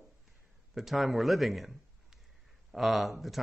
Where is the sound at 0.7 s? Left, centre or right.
Centre.